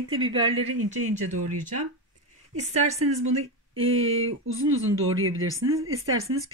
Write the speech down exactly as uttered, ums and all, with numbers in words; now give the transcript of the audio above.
Biberleri ince ince doğrayacağım. İsterseniz bunu e, uzun uzun doğrayabilirsiniz. İsterseniz